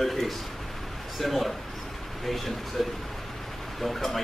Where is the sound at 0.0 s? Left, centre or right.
Centre.